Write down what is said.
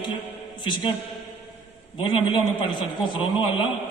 Και φυσικά μπορεί να μιλάω με παρελθοντικό χρόνο, αλλά